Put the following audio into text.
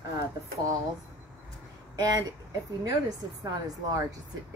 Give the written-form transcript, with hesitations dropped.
the fall. And if you notice, it's not as large.